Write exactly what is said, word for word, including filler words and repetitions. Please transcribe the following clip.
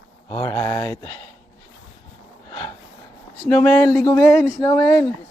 Alright. Snowman, ligo man, snowman.